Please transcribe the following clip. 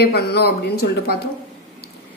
பண்ணணும் அப்படின்னு சொல்லிட்டு பார்த்தோம்.